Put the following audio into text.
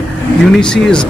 UniSea is